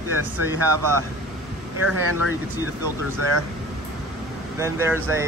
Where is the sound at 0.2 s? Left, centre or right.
Right.